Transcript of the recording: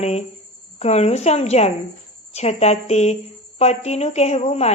ઘણું સમજાવ્યું છતાં તે પતિનું કહેવું.